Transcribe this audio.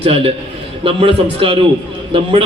നമ്മുടെ സംസ്കാരവും നമ്മുടെ.